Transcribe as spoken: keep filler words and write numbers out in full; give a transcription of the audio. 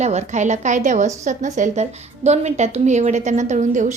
खायला काय द्यावं सुचत नसेल तर दोन मिनिटात तुम्ही हे वडे त्यांना तळून देऊ.